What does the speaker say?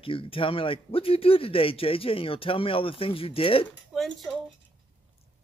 You can tell me, like, what'd you do today, JJ? And you'll tell me all the things you did? Pencil.